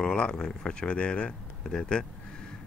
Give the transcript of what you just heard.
Eccolo là, vi faccio vedere, vedete?